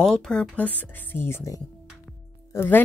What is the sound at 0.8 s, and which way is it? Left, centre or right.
Speech, left.